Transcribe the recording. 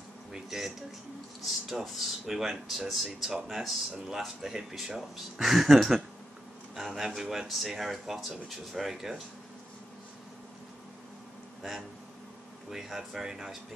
We did stuffs. We went to see Totnes and laughed at the hippie shops. And then we went to see Harry Potter, which was very good. Then we had very nice